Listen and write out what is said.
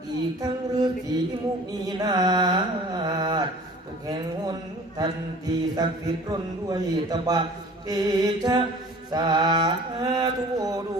อีกทั้งฤาษีมุนีนาถทุกแห่งหนทันทีศักดิ์สิทธิ์ร้นด้วยตบะเตชะสาธุ